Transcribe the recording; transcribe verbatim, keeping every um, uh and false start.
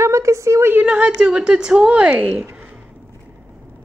Grandma can see what you know how to do with the toy.